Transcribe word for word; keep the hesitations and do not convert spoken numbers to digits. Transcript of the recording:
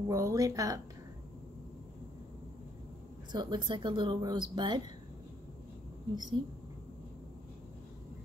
Roll it up so it looks like a little rose bud. You see?